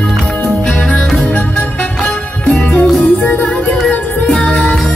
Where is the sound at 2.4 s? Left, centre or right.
Centre.